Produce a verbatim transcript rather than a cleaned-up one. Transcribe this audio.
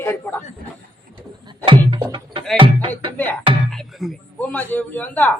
சரி போடா. ஏய் தம்பி, பூமாதேவி இப்படி வந்தா.